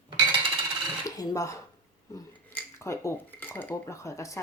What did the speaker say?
เห็นบ่ ข่อยอบแล้วข่อยก็ใส่